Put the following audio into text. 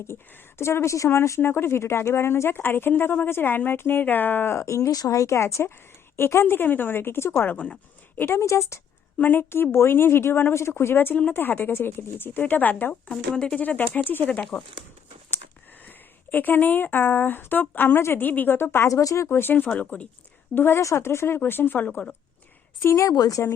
তো চলো, বেশি সময় নষ্ট না করে ভিডিওটা আগে বাড়ানো যাক। আর এখানে দেখো, আমার কাছে রায়ন মার্টিনের ইংলিশ সহায়িকা আছে। এখান থেকে আমি তোমাদেরকে কিছু করাবো না। এটা আমি জাস্ট মানে কি বই নিয়ে ভিডিও বানাবো সেটা খুঁজে পাচ্ছিলাম না, তাই হাতের কাছে রেখে দিয়েছি। তো এটা বাদ দাও, আমি তোমাদেরকে যেটা দেখাচ্ছি সেটা দেখো। এখানে তো আমরা যদি বিগত 5 বছরের কোয়েশ্চেন ফলো করি, 2017 সালের কোয়েশ্চেন ফলো করো, সিনিয়র বলছি আমি।